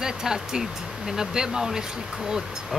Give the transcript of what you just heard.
את העתיד, מנבא מה הולך לקרות.